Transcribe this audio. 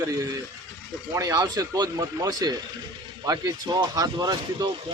કરીએ છીએ કે પાણી આવશે તો જ મત મળશે. બાકી 6-7 વર્ષથી તો.